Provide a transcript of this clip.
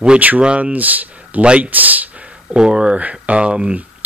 which runs lights or